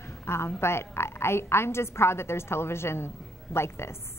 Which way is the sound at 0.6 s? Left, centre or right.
Left.